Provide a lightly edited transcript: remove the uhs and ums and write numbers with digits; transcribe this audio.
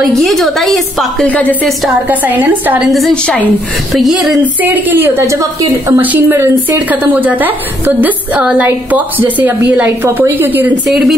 और ये जो होता है ये स्पार्कल का, जैसे स्टार का साइन है ना, star in the sense shine, तो ये रिंसेड के लिए होता है। जब आपके मशीन में रिंसेड खत्म हो जाता है तो this light pops, जैसे अब ये लाइट पॉप हो रही क्योंकि रिंसेड भी